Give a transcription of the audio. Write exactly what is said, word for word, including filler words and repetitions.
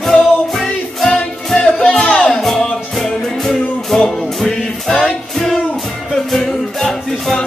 We thank you. Come on, Roger McDougal, we thank you for food that is.